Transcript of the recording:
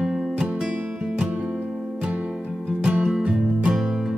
(no speech)